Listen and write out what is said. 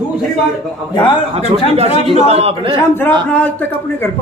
दूसरी बात, यहाँ घनश्याम सराफ ने आज तक अपने घर पर।